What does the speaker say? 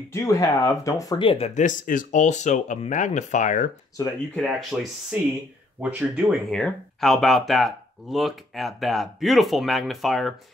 You do have, don't forget that this is also a magnifier so that you could actually see what you're doing here. How about that? Look at that beautiful magnifier.